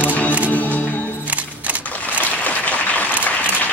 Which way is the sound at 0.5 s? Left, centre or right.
Left.